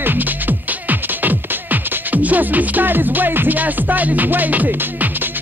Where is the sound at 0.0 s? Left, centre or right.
Right.